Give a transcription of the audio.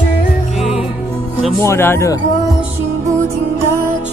Okey, semua dah ada.